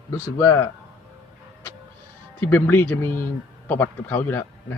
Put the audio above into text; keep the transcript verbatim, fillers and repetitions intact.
รู้สึกว่า ที่เบมบลีย์จะมีประวัติกับเขาอยู่แล้วนะ